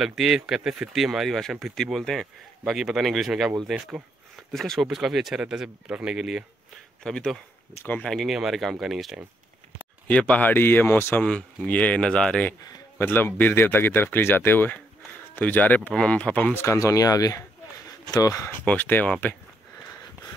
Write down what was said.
लगती है, कहते हैं फित्ती, हमारी भाषा में फित्ती बोलते हैं, बाकी पता नहीं इंग्लिश में क्या बोलते हैं इसको। तो इसका शोपीस काफ़ी अच्छा रहता है इसे रखने के लिए। तो अभी तो इसको हम फेंकेंगे, हमारे काम का नहीं इस टाइम। ये पहाड़ी, ये मौसम, ये नज़ारे, मतलब बीर देवता की तरफ के लिए जाते हुए तो जा रहे पापा पापा मुस्कान सोनिया आगे, तो पहुँचते हैं वहाँ पे।